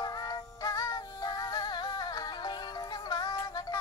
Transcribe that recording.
Ang ningning ng mga.